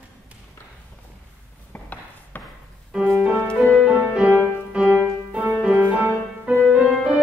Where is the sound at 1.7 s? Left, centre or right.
Left.